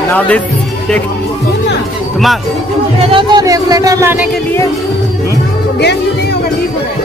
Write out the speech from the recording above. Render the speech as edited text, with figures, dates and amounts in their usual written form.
Now this take तो regulator लाने के लिए गैस भी नहीं होगा, लीक हो रहा है।